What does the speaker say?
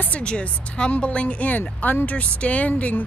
Messages tumbling in, understanding.